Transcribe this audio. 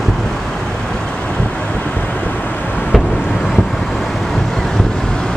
(no speech)